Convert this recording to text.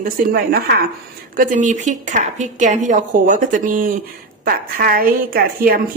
เปอร์เซ็นต์ไว้เนาะค่ะ ก็จะมีพริกค่ะพริกแกงที่เราโขลกไว้ก็จะมีตะไคร้กระเทียม